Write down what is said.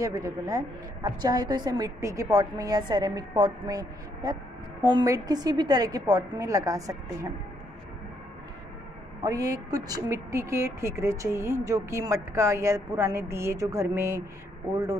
Available है। आप चाहे तो इसे मिट्टी के पॉट में या सेरेमिक पॉट में या होममेड किसी भी तरह के पॉट में लगा सकते हैं। और ये कुछ मिट्टी के ठीकरे चाहिए जो कि मटका या पुराने दिए जो घर में ओल्ड।